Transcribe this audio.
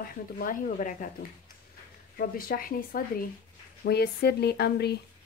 Rahmatullahi wa barakatuh. Rabbi shrah li sadri wa yassir li amri.